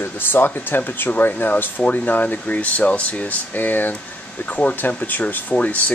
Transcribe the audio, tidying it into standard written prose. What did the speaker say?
The socket temperature right now is 49 degrees Celsius and the core temperature is 46